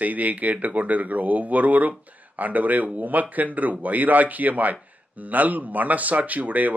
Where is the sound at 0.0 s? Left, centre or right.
Right.